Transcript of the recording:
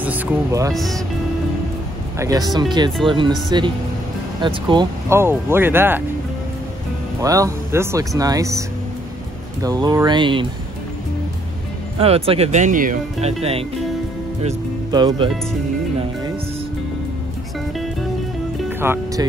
The school bus. I guess some kids live in the city. That's cool. Oh, look at that. Well, this looks nice. The Lorraine. Oh, it's like a venue, I think. There's boba tea, nice. Cocktail.